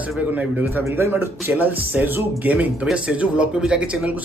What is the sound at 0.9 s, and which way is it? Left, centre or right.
Speech, right.